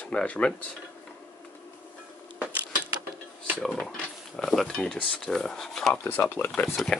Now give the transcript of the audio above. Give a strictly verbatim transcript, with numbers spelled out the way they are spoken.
Measurement. So uh, let me just uh, prop this up a little bit so you can